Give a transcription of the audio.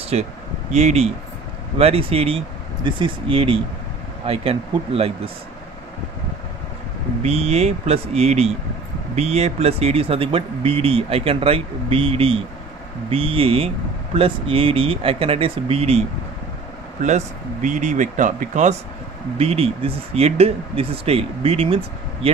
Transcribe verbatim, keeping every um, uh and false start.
A D. Where is A D? This is A D. I can put like this. B A plus A D. B A plus A D is nothing but B D. I can write B D. B A plus A D, I can write as B D plus B D vector, because B D, this is head, this is tail. B D means head.